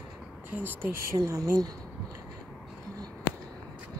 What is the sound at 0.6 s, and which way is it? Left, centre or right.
Speech, right.